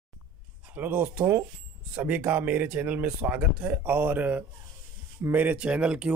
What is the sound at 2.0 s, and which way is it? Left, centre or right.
Speech, right.